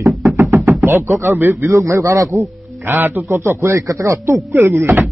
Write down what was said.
Togok karo bilung melu karo aku. Gatotkaca golek ketekel tugel ngono.